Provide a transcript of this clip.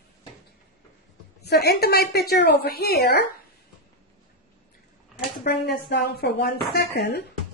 So into my pitcher over here, let's bring this down for 1 second.